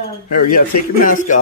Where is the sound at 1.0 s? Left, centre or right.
Left.